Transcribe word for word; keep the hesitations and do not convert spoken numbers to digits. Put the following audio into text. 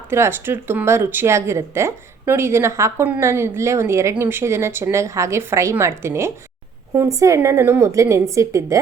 ಅಷ್ಟು ತುಂಬ ರುಚಿಯಾಗಿರುತ್ತೆ. ನೋಡಿ, ಇದನ್ನು ಹಾಕ್ಕೊಂಡು ನಾನು ಇಲ್ಲೇ ಒಂದು ಎರಡು ನಿಮಿಷ ಇದನ್ನು ಚೆನ್ನಾಗಿ ಹಾಗೆ ಫ್ರೈ ಮಾಡ್ತೀನಿ. ಹುಣಸೆ ಹಣ್ಣನ್ನ ನಾನು ಮೊದಲೇ ನೆನೆಸಿಟ್ಟಿದ್ದೆ.